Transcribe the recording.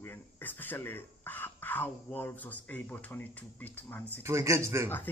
Especially how Wolves was able, Tony, to beat Man City. To engage them. I think.